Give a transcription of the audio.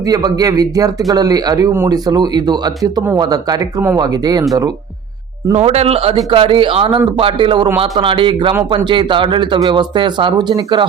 ಬಗ್ಗೆ ವಿದ್ಯಾರ್ಥಿಗಳಲ್ಲಿ ಅರಿವು ಮೂಡಿಸಲು ಇದು ಅತ್ಯುತ್ತಮವಾದ ಕಾರ್ಯಕ್ರಮವಾಗಿದೆ ಎಂದರು. ನೋಡೆಲ್ ಅಧಿಕಾರಿ ಆನಂದ್ ಪಾಟೀಲ್ ಅವರು ಮಾತನಾಡಿ, ಗ್ರಾಮ ಪಂಚಾಯತ್ ಆಡಳಿತ ವ್ಯವಸ್ಥೆ, ಸಾರ್ವಜನಿಕರ.